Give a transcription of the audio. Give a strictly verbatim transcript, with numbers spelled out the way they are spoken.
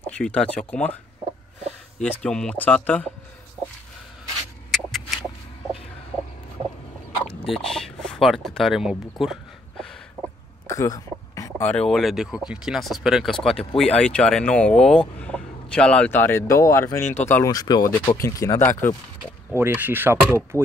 Și uitați acum, este o muțată. Deci foarte tare mă bucur că are ouăle de cochinchina, să sperăm că scoate pui. Aici are nouă ouă, cealaltă are două, ar veni în total unsprezece ouă de cochinchina. Dacă ori ieși șapte ouă pui.